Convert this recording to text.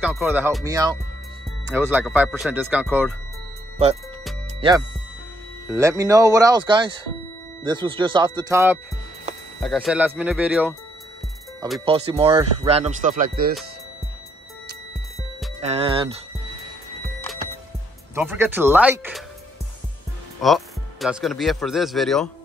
Discount code that helped me out. It was like a 5% discount code. But yeah, let me know what else, guys. This was just off the top. Like I said, last minute video. I'll be posting more random stuff like this. And don't forget to like. Oh, that's gonna be it for this video.